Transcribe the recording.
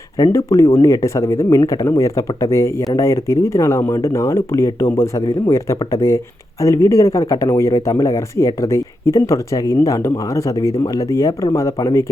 2.18% மின் கட்டணம் உயர்த்தப்பட்டது. 2024ஆம் ஆண்டு 4.89% உயர்த்தப்பட்டது. அதில் வீடுகளுக்கான கட்டண உயர்வை தமிழக அரசு ஏற்றது. இதன் தொடர்ச்சியாக இந்த ஆண்டும் 6% அல்லது ஏப்ரல் மாத பணவீக்க.